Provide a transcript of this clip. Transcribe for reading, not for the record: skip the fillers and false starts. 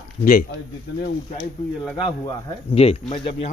जी। और जितने ऊंचाई पर ये लगा हुआ है जी, मैं जब यहाँ।